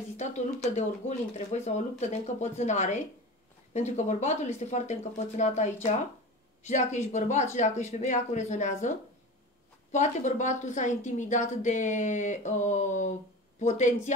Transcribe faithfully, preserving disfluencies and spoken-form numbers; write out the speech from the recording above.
Existat o luptă de orgolii între voi sau o luptă de încăpățânare, pentru că bărbatul este foarte încăpățânat aici și dacă ești bărbat și dacă ești femeie, acum rezonează. Poate bărbatul s-a intimidat de uh, potențial.